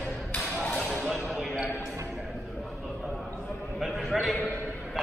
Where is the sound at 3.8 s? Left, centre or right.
Centre.